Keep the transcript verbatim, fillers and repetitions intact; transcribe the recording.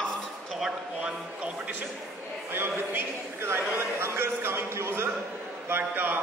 Thought on competition. Are you all with me? Because I know that hunger is coming closer, but uh,